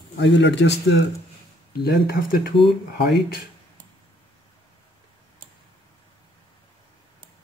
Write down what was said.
I will adjust the length of the tool, height.